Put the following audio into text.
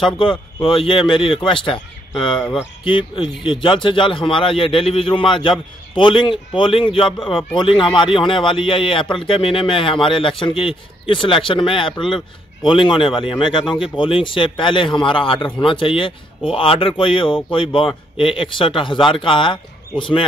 सबको ये मेरी रिक्वेस्ट है कि जल्द से जल्द हमारा ये डेली वेज रूम जब पोलिंग हमारी होने वाली है, ये अप्रैल के महीने में है हमारे इलेक्शन की, इस इलेक्शन में अप्रैल पोलिंग होने वाली है। मैं कहता हूँ कि पोलिंग से पहले हमारा आर्डर होना चाहिए। वो आर्डर कोई 61,000 का है, उसमें।